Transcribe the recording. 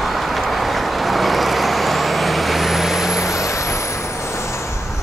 (no speech)